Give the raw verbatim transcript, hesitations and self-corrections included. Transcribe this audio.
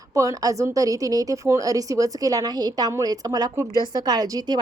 पण अजून तरी तिने इथे फोन रिसीव्हच केला नाही, त्यामुळेच मला खूप जास्त काळजी इथे.